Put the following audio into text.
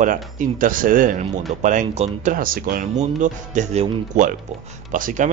Para interceder en el mundo, para encontrarse con el mundo desde un cuerpo. Básicamente.